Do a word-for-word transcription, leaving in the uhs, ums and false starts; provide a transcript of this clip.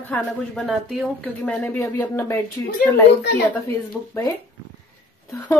खाना कुछ बनाती हूँ, क्योंकि मैंने भी अभी अपना बेडशीट का लाइव किया था फेसबुक पे, तो।